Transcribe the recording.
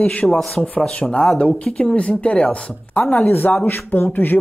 Destilação fracionada, o que nos interessa? Analisar os pontos de